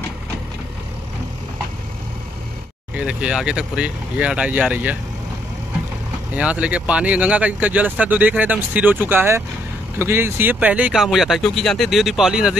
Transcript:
ये देखिए आगे तक पूरी ये हटाई जा रही है। यहाँ से लेके पानी गंगा का जल स्तर तो देख रहे हैं एकदम स्थिर हो चुका है, क्योंकि ये पहले ही काम हो जाता है, क्योंकि जानते हैं देव दीपावली नजदीक।